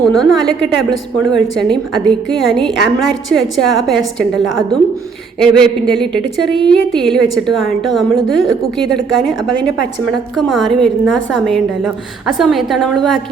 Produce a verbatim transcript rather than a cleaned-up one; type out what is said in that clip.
മൂന്നോ നാലൊക്കെ table spoon വെളിച്ചെണ്ണയും അതിലേക്ക് ഞാൻ നമ്മൾ അരച്ച് വെച്ച ആ പേസ്റ്റ് ഉണ്ടല്ലോ, അതും വേപ്പിന്റെ ഇട്ടിട്ട് ചെറിയ തീയിൽ വെച്ചിട്ട് വേണം കേട്ടോ നമ്മളിത് കുക്ക് ചെയ്തെടുക്കാൻ. അപ്പോൾ അതിന്റെ പച്ചമണമൊക്കെ മാറി വരുന്ന ആ സമയമുണ്ടല്ലോ, ആ സമയത്താണ് നമ്മൾ ബാക്കി.